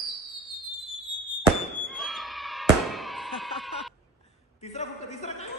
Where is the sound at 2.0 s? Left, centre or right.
Centre.